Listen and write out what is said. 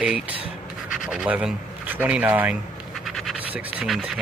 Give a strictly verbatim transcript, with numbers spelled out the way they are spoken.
eight, eleven, twenty-nine, sixteen, ten.